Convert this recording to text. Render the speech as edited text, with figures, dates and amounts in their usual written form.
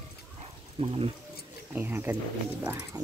Mga, ayan, ganda na, diba?